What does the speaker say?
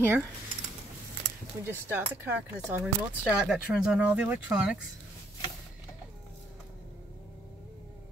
Here, we just start the car because it's on remote start. That turns on all the electronics.